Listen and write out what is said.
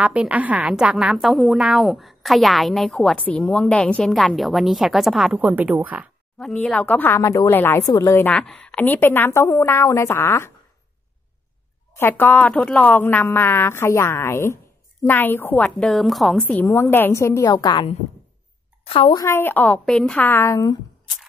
เป็นอาหารจากน้ำเต้าหู้เน่าขยายในขวดสีม่วงแดงเช่นกันเดี๋ยววันนี้แคทก็จะพาทุกคนไปดูค่ะวันนี้เราก็พามาดูหลายๆสูตรเลยนะอันนี้เป็นน้ำเต้าหู้เน่านะจ๊ะ แคทก็ทดลองนำมาขยาย ในขวดเดิมของสีม่วงแดงเช่นเดียวกัน เขาให้ออกเป็นทาง